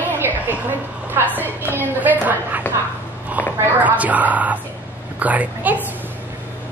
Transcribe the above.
Here, okay, come in. Toss it in the red one. Top. Right where Good job. You got it. It's.